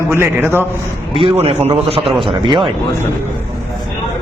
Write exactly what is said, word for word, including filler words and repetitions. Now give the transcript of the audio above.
বললে এটা তো বিয়ে হইব না পনেরো বছর সতেরো বছরে বিয়ে হয়।